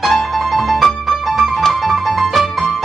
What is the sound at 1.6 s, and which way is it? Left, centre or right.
Music, centre.